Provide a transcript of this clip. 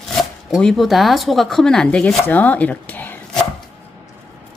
오이보다 소가 크면 안 되겠죠. 이렇게.